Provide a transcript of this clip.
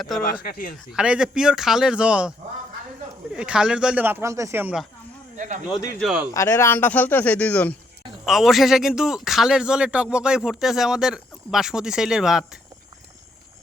আর এই যে পিওর খালের জল, এই খালের জল দিয়ে ভাত রাঁধতেছি আমরা। নদীর জল। আর এরা আন্ডা ফেলতেছে এই দুইজন। অবশেষে কিন্তু খালের জলে টকবকাই ফুটতেছে আমাদের বাসমতি চাইলের ভাত।